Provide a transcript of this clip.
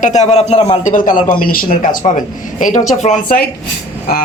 আবার আপনারা multiple colour কম্বিনেশনের কাজ পাবেন। এইটা হচ্ছে ফ্রন্ট সাইড।